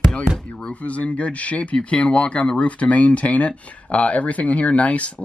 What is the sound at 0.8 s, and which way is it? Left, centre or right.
Speech, left.